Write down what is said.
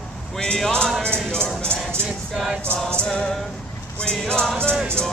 We honor your magic sky, Father. We honor your